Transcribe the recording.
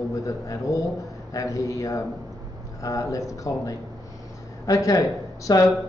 With it at all, and he left the colony. Okay, so.